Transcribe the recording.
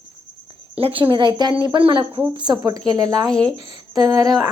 लक्ष्मीताई, त्यांनी पण मला खूप सपोर्ट केलेला आहे. तर.